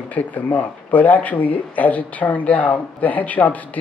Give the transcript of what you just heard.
Pick them up. But actually, as it turned out, the headshops